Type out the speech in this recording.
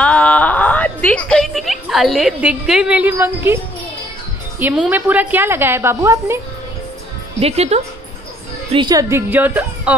दिख गई, दिख गई, अले दिख गई मेरी मंकी। ये मुंह में पूरा क्या लगाया है बाबू आपने? देखे तो प्रीशा दिख जाओ तो।